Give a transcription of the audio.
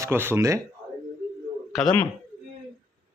వస్తుంది కదమ్మా.